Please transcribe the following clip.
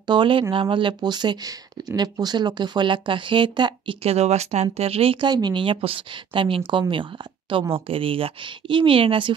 Atole, nada más le puse lo que fue la cajeta y quedó bastante rica y mi niña pues también comió, tomó que diga. Y miren, así.